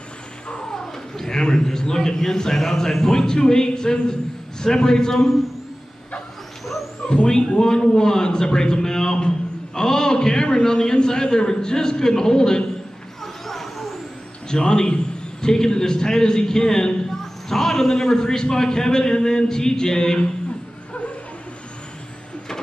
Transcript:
Cameron just looking inside, outside. 0.28 separates them. 0.11 separates them now. Oh, Cameron on the inside there, but just couldn't hold it. Johnny taking it as tight as he can. Todd on the number 3 spot, Kevin, and then TJ.